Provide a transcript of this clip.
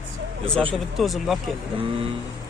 Зато bitta o'zimni olib keldi.